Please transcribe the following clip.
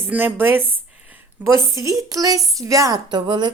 З небес, бо світле свято.